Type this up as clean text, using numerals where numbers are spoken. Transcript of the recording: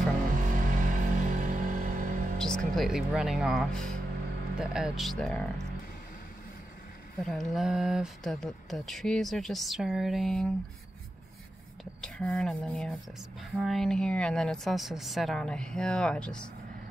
From just completely running off the edge there. But I love the trees are just starting to turn, and then you have this pine here, and then it's also set on a hill. I just